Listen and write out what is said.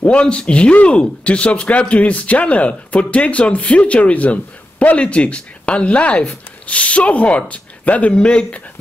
Wants you to subscribe to his channel for takes on futurism, politics, and life so hot that they make